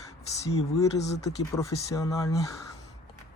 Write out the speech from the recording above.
Всі вирізи такі професіональні.